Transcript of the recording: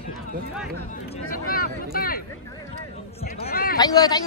Thành người.